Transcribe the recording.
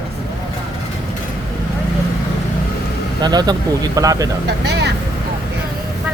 แล้วช่างตู่กินปลาร้าเป็นเหรอ ดักแด้